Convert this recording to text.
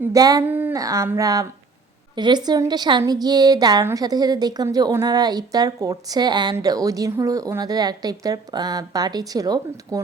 দেন আমরা রেস্টুরেন্টের সামনে গিয়ে দাঁড়ানোর সাথে সাথে দেখলাম যে ওনারা ইফতার করছে। অ্যান্ড ওই দিন হলো ওনাদের একটা ইফতার পার্টি ছিল।